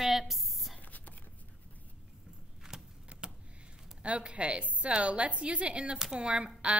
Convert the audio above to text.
Strips. Okay, so let's use it in the form